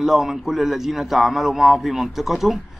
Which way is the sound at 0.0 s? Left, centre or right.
Centre.